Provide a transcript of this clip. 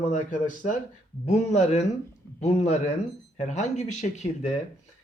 Arkadaşlar bunların herhangi bir şekilde